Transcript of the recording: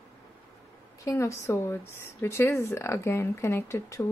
King of Swords, which is again connected to